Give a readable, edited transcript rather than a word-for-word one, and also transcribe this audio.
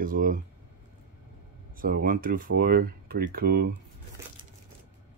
As well. So 1 through 4, pretty cool.